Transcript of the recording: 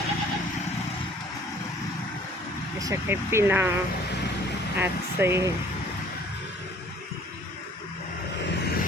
अशा काही पिना ॲप्स आहे.